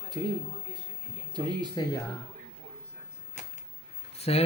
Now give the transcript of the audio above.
Три, три я. Це.